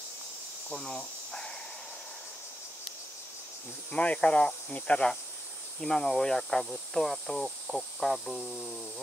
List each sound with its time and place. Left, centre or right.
0.7 s speech: centre
3.9 s speech: left
5.8 s speech: centre